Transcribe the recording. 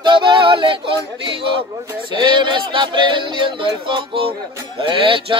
Vole contigo, se me está prendiendo el foco. Echa.